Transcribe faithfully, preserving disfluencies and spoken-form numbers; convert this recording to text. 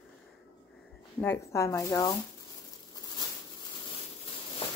Next time I go.